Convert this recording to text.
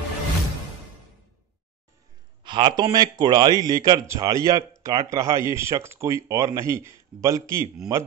हाथों में कुल्हाड़ी लेकर झाड़ियां काट रहा ये शख्स कोई और नहीं बल्कि मध्य।